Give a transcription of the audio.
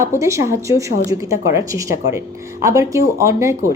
আপদে সাহায্য সহযোগিতা করার চেষ্টা করেন, আবার কেউ অন্যায় করলে।